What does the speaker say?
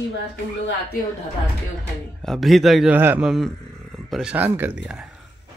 बार तुम लोग आते हो धधाते हो खाली। अभी तक जो है मम्मी परेशान कर दिया है।